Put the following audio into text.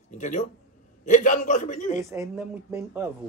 Entendeu? Ele já não gosta bem de mim. Esse aí não é muito bem, avô.